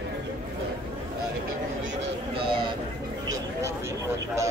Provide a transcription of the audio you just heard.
If you can leave us just one resource.